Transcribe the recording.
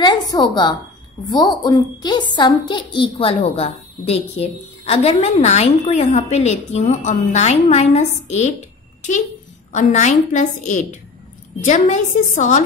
Difference होगा वो उनके सम के इक्वल होगा। देखिए अगर मैं 9 को यहाँ पे लेती हूँ और 9 माइनस 8, ठीक, और 9 प्लस 8, जब मैं इसे सॉल्व